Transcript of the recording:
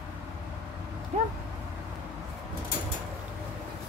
Yeah.